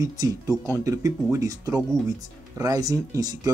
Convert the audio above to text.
To country people wey dey struggle with rising insecurity.